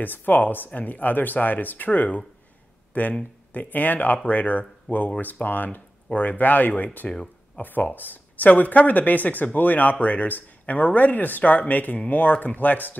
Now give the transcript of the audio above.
is false and the other side is true, then the AND operator will respond or evaluate to a false. So we've covered the basics of Boolean operators, and we're ready to start making more complex